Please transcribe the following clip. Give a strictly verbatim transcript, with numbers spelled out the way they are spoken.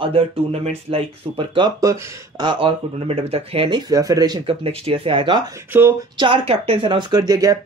Other tournaments like Super Cup और कोई tournament अभी तक है नहीं, federation cup next year से आएगा। सो, चार कैप्टन अनाउंस कर दिया गया।